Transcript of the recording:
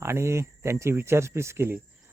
आणि त्यांची विचारपूस केली.